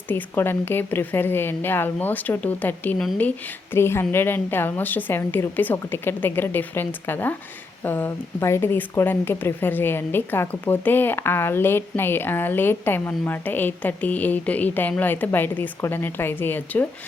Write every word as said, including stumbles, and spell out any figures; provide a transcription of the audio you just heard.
తీసుకోవడానికే prefer చేయండి. Almost two thirty నుండి three hundred అంటే almost seventy rupees ఒక టికెట్ దగ్గర డిఫరెన్స్ కదా. బయట తీసుకోవడానికే ప్రిఫర్ చేయండి. కాకపోతే ఆ లేట్ నై లేట్ టైం అనమాట, eight thirty eight ఈ టైంలో అయితే బయట తీసుకోవడానికి ట్రై చేయొచ్చు.